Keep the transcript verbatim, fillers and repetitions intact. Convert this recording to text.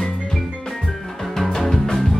(no speech)